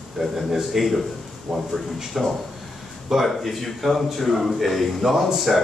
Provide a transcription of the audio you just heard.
And there's 8 of them, one for each tone. But if you come to a non-sat